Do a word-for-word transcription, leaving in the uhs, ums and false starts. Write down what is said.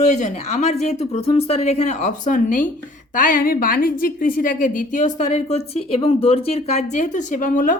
প্রয়োজনে আমার যেহেতু প্রথম স্তরের এখানে অপশন নেই, তাই আমি বাণিজ্যিক কৃষিটাকে দ্বিতীয় স্তরের করছি এবং দর্জির কাজ যেহেতু সেবামূলক।